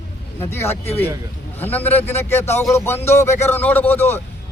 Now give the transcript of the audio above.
ನದಿಗೆ ಹಾಕ್ತೀವಿ. 11ನೇ ದಿನಕ್ಕೆ ತಾವುಗಳು ಬಂದು ಬೇಕಾದ್ರೆ ನೋಡಬಹುದು.